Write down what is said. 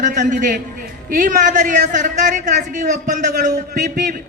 ತಂದಿದೆ. ಈ ಮಾದರಿಯ ಸರ್ಕಾರಿ ಖಾಸಗಿ ಒಪ್ಪಂದಗಳು ಪಿಪಿ.